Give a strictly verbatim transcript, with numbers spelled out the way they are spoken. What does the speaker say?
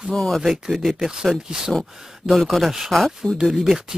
Avec des personnes qui sont dans le camp d'Ashraf ou de Liberty.